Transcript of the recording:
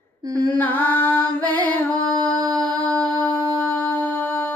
نہ وے ہو۔